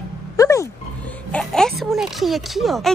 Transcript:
Meu bem, é essa bonequinha aqui, ó. É